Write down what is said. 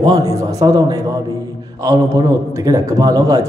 ဝလင်စွာ စားသောက်နိုင်သွားပြီ။ အားလုံးဘောတော့ တကယ်ကမ္ဘာလောက